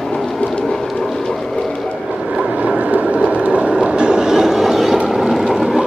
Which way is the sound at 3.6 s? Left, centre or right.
Right.